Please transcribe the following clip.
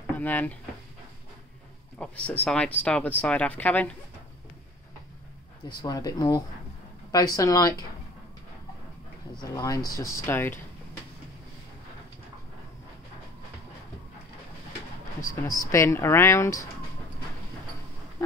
And then opposite side, starboard side aft cabin. This one a bit more bosun-like, as the line's just stowed. Just going to spin around.